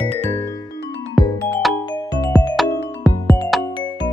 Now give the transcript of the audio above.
(no speech)